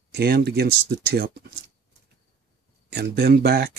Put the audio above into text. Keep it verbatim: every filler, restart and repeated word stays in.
and against the tip and bend back.